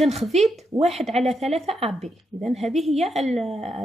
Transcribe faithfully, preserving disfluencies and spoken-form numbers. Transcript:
خذيت واحد على ثلاثة A B. إذا هذه هي.